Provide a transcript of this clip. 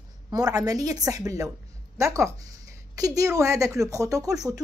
مور عملية سحب اللون، d'accord. كي ديروا هذاك le protocole faut.